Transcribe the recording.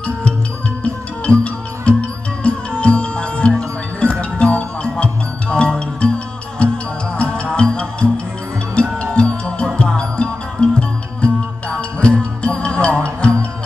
การแสดงกันไปเรื่อยครับพี่น้องบางวัดบางตอย บางตลาดช้างครับช่วงนี้ ชมบทบาท จากพระเอกทองหยอดครับ